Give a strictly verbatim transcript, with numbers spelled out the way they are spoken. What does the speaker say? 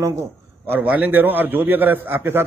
लोगों को और वार्निंग दे रहा हूँ। और जो भी अगर आपके साथ।